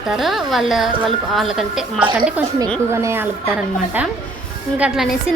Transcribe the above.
వాళ్ళకంటే మాకంటే కొంచెం ఎక్కువగానే అలుకుతారనమాట. ఇంకా అట్లా అనేసి.